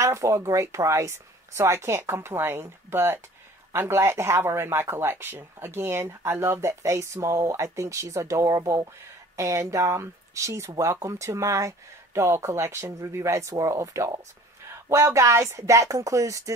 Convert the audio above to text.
Her for a great price, so I can't complain, but I'm glad to have her in my collection. Again, I love that face mold. I think she's adorable, and she's welcome to my doll collection, Ruby Red's World of Dolls. Well, guys, that concludes this.